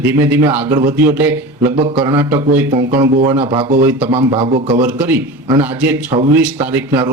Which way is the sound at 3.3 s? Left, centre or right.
Centre.